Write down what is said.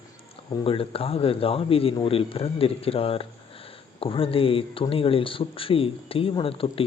உங்களுக்காக தாவீதின் ஊரில் பிறந்திருக்கிறார். குழந்தையை துணிகளில் சுற்றி தீவன தொட்டி.